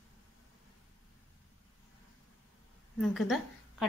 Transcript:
നമുക്കിത്.